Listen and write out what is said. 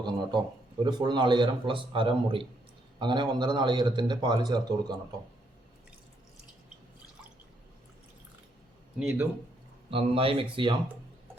കേട്ടോ. ഒരു ഫുൾ നാളികേരം പ്ലസ് അരമുറി, അങ്ങനെ 1.5 നാളികേരത്തിന്റെ പാല് ചേർത്ത് കൊടുക്കണം കേട്ടോ. ഇനി ഇതും നന്നായി മിക്സ് ചെയ്യാം.